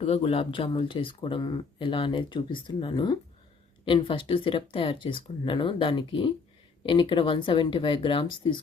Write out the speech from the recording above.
గులాబ్ జాములు చేసుకోవడం ఎలా అనేది చూపిస్తున్నాను. నేను ఫస్ట్ సిరప్ తయారు చేసుకుంటున్నాను. దానికి నేను ఇక్కడ 175 గ్రామ్స్.